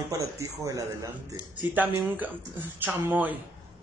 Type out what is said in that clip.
Para ti, Joel, adelante. Sí, también un chamoy.